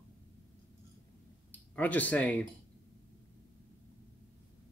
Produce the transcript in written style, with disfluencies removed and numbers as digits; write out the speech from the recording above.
I'll just say.